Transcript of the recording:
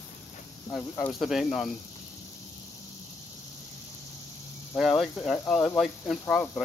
I was debating on, like, I like improv, but